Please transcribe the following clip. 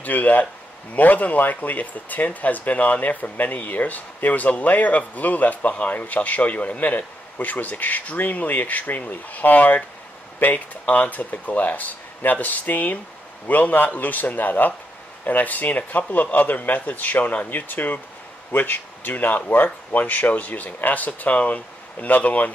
Do that, more than likely, if the tint has been on there for many years, there was a layer of glue left behind, which I'll show you in a minute, which was extremely, extremely hard, baked onto the glass. Now the steam will not loosen that up, and I've seen a couple of other methods shown on YouTube which do not work. One shows using acetone, another one